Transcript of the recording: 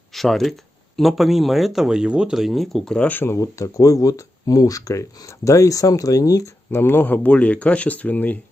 шарик. Но помимо этого его тройник украшен вот такой вот мушкой. Да и сам тройник намного более качественный,